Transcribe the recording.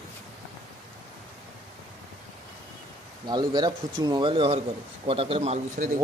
লালু বেড়া ফুচু মোবাইল ব্যবহার করে, কটা করে মাল গুছারে।